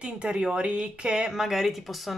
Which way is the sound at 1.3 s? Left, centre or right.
Centre.